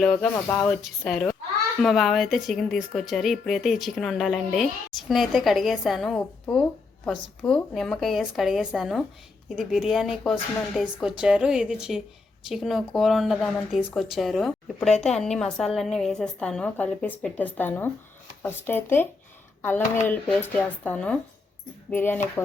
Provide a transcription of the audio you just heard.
లోగా మా బావ వచ్చేసారు. మా బావ అయితే చికెన్ తీసుకొచ్చారు. ఇప్పుడైతే ఈ చికెన్ వండాలండి. చికెన్ అయితే కడిగేసాను. ఉప్పు, పసుపు, నిమ్మకాయ వేసి కడిగేసాను. ఇది బిర్యానీ కోసం అని తీసుకొచ్చారు. ఇది చికెన్ కూర వండదామని తీసుకొచ్చారు. ఇప్పుడైతే అన్ని మసాలాలన్నీ వేసేస్తాను, కలిపేసి పెట్టేస్తాను. ఫస్ట్ అయితే అల్లం వెల్లుల్లి పేస్ట్ వేస్తాను బిర్యానీ కోసం.